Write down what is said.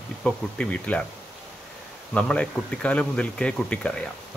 ഇപ്പോൾ കുട്ടി വീട്ടിലാണ്. നമ്മളെ കുട്ടിക്കാലം മുതൽക്കേ കുട്ടിക്കറിയാം.